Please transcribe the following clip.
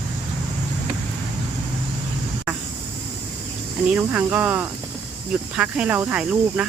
อันนี้น้องพังก็ หยุดพักให้เราถ่ายรูปนะคะ